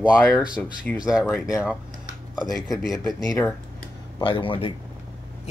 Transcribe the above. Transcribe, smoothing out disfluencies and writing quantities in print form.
Wire, so excuse that right now. They could be a bit neater, but I didn't want to,